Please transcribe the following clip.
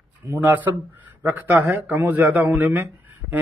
मुनासिब रखता है, कम ज़्यादा होने में।